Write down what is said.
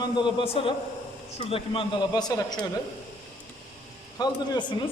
Mandala basarak, şuradaki mandala basarak şöyle kaldırıyorsunuz.